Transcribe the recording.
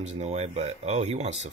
In the way, but oh, he wants to.